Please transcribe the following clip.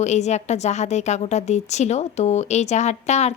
এই যে একটা জাহাজ এই কাকুটা দিচ্ছিল, তো এই জাহাজটা আর।